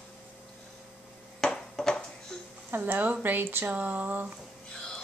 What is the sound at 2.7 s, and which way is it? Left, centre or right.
A woman's voice, right.